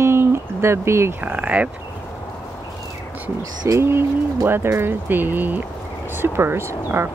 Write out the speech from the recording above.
The beehive to see whether the supers are